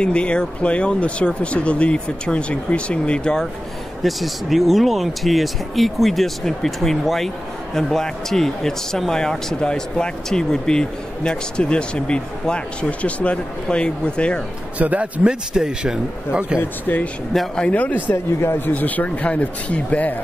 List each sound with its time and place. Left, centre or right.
0.0 s speech: centre
4.0 s speech: centre
14.8 s a man's voice: right
15.2 s speech: centre
16.8 s speech: left
17.3 s speech: centre
17.6 s speech: left
18.1 s speech: left
18.7 s speech: left